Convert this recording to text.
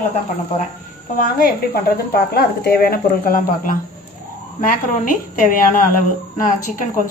தான் பண்ண போகிறேன். இப்போ வாங்க எப்படி பண்ணுறதுன்னு பார்க்கலாம். அதுக்கு தேவையான பொருட்கள்லாம் பார்க்கலாம். மேக்ரோனி தேவையான அளவு, நான் சிக்கன் கொஞ்சம்.